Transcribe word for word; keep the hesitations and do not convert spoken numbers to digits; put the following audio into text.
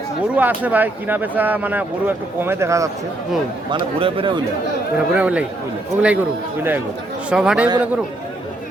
গরু আছে ভাই, কিনা বেচা মানে গরু একটু কমে দেখা যাচ্ছে। হুম। মানে ঘুরে ফিরে হইলে। ঘুরে ঘুরে ওগুলাই ওগুলাই গরু। হইলে গরু। সব হাটে ওগুলো গরু।